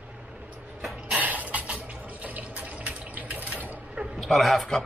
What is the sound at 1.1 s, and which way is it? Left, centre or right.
Water, right.